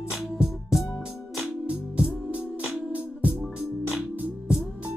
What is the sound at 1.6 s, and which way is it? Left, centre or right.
Music, centre.